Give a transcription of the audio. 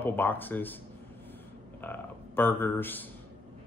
Boxes, burgers.